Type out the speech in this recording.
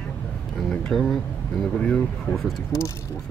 And then comment in the video, 454, 454.